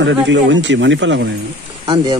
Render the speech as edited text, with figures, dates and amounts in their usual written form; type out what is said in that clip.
ಒಂಚಿ ಮಣಿಪಾಲ. ಅಂದೆ.